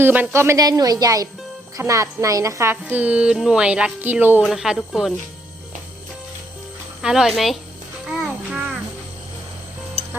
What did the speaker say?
คือมันก็ไม่ได้หน่วยใหญ่ขนาดไหนนะคะ คือหน่วยละกิโลนะคะ ทุกคน อร่อยไหม อร่อยค่ะ อ